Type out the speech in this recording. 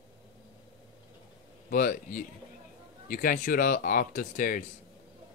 But you can't shoot out up the stairs.